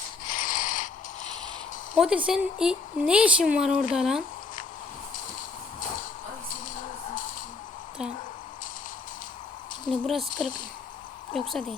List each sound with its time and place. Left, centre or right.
0.3 s mechanisms: left
2.0 s speech: centre
9.9 s speech: centre